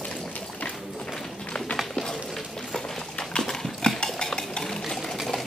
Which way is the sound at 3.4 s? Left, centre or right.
Centre.